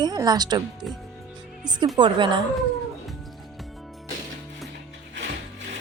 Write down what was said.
Last অবধি, skip করবে না।